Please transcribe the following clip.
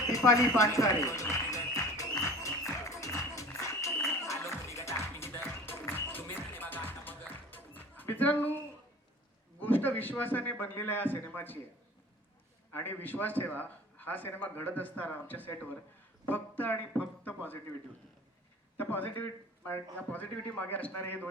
दीपाली पानसारे. मित्रांनो, गोष्ट विश्वासाने बनलेल्या या सिनेमाची आहे आणि विश्वास ठेवा, हा सिनेमा घडत असताना आमच्या सेटवर फक्त आणि फक्त पॉझिटिव्हिटी होती. त्या पॉझिटिव्हिटी मागे असणारे हे दोन.